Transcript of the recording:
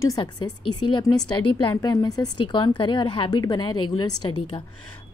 To success. इसीलिए अपने study plan पर हमेशा स्टिक ऑन करें और हैबिट बनाएं रेगुलर स्टडी का।